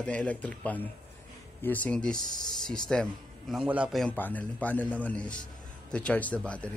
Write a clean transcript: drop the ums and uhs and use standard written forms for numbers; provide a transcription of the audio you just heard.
Electric fan using this system. Nang wala pa yung panel. Yung panel naman is to charge the battery.